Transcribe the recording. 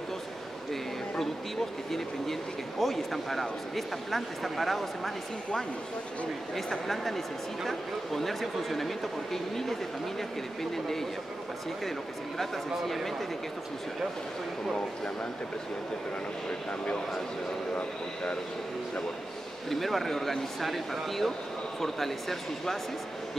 Productivos que tiene pendiente y que hoy están parados. Esta planta está parada hace más de 5 años. Esta planta necesita ponerse en funcionamiento porque hay miles de familias que dependen de ella. Así es que de lo que se trata sencillamente es de que esto funcione. Como flamante presidente peruano por el Cambio, ¿hacia dónde va a apuntar su labor? Primero a reorganizar el partido, fortalecer sus bases.